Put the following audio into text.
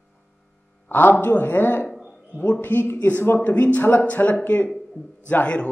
आप जो हैं वो ठीक इस वक्त भी छलक छलक के जाहिर हो।